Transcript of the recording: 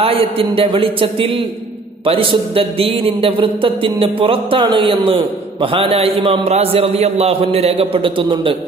ആയത്തിന്റെ വെളിച്ചത്തിൽ പരിശുദ്ധ ദീനിന്റെ വൃത്തത്തിന് പുറത്താണ് എന്ന് മഹാനായ ഇമാം റാസി റളിയല്ലാഹു അൻഹു രേഖപ്പെടുത്തുന്നുണ്ട്.